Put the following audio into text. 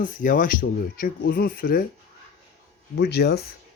Yavaş doluyor. Çünkü uzun süre bu cihaz.